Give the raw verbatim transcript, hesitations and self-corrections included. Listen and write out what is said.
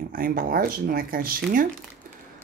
A embalagem, não é caixinha.